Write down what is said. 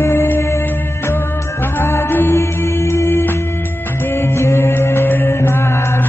Le paradis et Dieu.